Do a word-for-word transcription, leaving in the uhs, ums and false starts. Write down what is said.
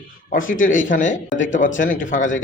ওয়ার্কশিটের এইখানে দেখতে পাচ্ছেন একটি ফাঁকা জায়গা।